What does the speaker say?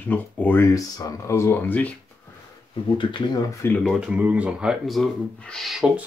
Noch äußern. Also an sich eine gute Klinge. Viele Leute mögen so und hypen sie schon.